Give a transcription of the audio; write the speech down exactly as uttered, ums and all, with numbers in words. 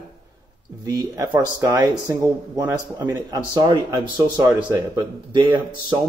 The F R Sky single one S, I mean, I'm sorry, I'm so sorry to say it, but they have so